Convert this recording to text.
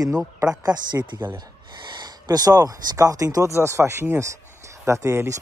Pra cacete, galera. Pessoal, esse carro tem todas as faixinhas da TL.